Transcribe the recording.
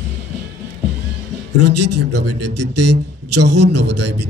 রঞ্জিত হেমব্রমের নেতৃত্বে জওহর নবোদয়।